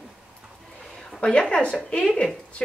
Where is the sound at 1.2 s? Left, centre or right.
Left.